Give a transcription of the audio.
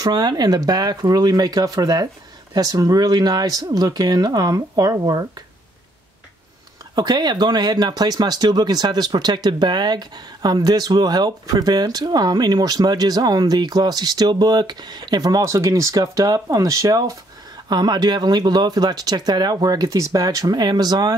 Front and the back really make up for that. That's some really nice looking artwork. Okay, I've gone ahead and I placed my steelbook inside this protective bag. This will help prevent any more smudges on the glossy steelbook and from also getting scuffed up on the shelf. I do have a link below if you'd like to check that out where I get these bags from Amazon.